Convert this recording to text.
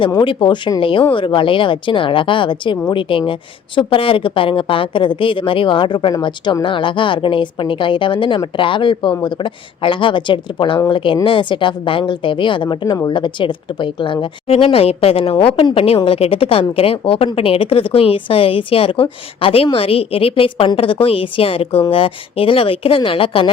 இந்த மூடி போர்ஷன்லையும் ஒரு வளையல வச்சு நான் அழகாக வச்சு மூடிட்டேங்க. சூப்பராக இருக்குது பாருங்கள் பார்க்குறதுக்கு. இது மாதிரி வார்ட்ரோப்பில் நம்ம வச்சிட்டோம்னா அழகாக ஆர்கனைஸ் பண்ணிக்கலாம். இதை வந்து நம்ம ட்ராவல் போகும்போது கூட அழகாக வச்சு எடுத்துகிட்டு போகலாம். உங்களுக்கு என்ன set of bangle தேவையோ அதை மட்டும் நம்ம உள்ளே வச்சு எடுத்துகிட்டு போய்க்கலாங்க. பாருங்க, நான் இப்போ இதை நான் ஓப்பன் பண்ணி உங்களுக்கு எடுத்து காமிக்கிறேன். ஓப்பன் பண்ணி எடுக்கிறதுக்கும் ஈஸியாக இருக்கும். அதே மாதிரி ரீப்ளேஸ் பண்ணுறதுக்கும் ஈஸியாக இருக்குங்க. இதில் வைக்கிறதுனால கண்ணாடி.